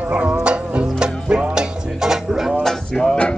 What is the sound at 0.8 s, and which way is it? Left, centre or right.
Music, right.